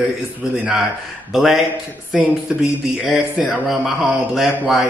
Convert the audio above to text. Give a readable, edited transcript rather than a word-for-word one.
It's really not. Black seems to be the accent around my home. Black, white.